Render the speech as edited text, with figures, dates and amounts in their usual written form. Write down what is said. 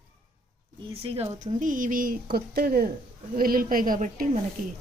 ఈజీగా అవుతుంది. ఇవి కొత్త వెల్లుల్లిపాయ కాబట్టి మనకి.